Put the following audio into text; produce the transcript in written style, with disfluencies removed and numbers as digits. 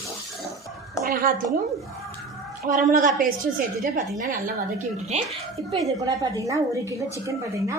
மிளகாத்தூளும் வரமிளகா பேஸ்ட்டும் சேர்த்துட்டு பார்த்திங்கன்னா நல்லா வதக்கி விட்டுட்டேன். இப்போ இது கூட பார்த்திங்கன்னா 1 கிலோ சிக்கன் பார்த்திங்கன்னா.